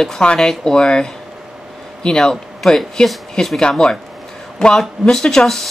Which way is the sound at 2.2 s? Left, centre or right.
Centre.